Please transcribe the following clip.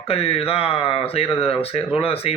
மக்கள் தான் செய்கிறத சொல்ல.